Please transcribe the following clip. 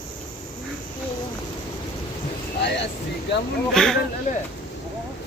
Ay, asiga mo.